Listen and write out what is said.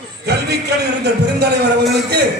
கல்விக்கண் இருந்த பெருந்தலைவர் அவர்களுக்கு.